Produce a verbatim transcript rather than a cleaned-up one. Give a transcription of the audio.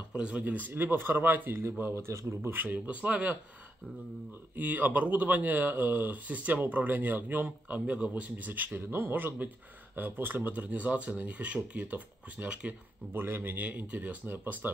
Производились либо в Хорватии, либо, вот я же говорю, бывшая Югославия. И оборудование, э, система управления огнем Омега восемьдесят четыре. Ну, может быть, э, после модернизации на них еще какие-то вкусняшки более-менее интересные поставят.